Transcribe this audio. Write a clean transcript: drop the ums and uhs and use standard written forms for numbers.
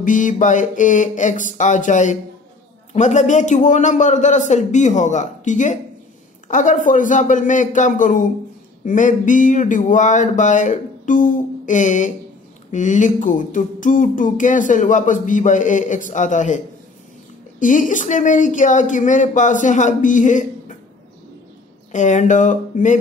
B by A x आ जाए, मतलब ये कि वो नंबर दरअसल b होगा, ठीक है। अगर फॉर एग्जांपल मैं एक काम करूं, मैं b divide by 2a लिखूं तो 2 2 कैंसिल, वापस b by A x आता है। ये इसलिए मैंने किया कि मेरे पास यहाँ b है एंड मैं।